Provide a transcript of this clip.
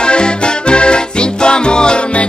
Sin tu amor me